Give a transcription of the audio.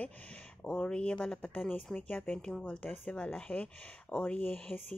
और ये वाला पता नहीं इसमें क्या पेंटिंग बोलते हैं, ऐसे वाला है। और ये है।